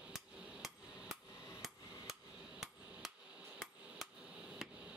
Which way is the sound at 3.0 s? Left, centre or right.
Centre.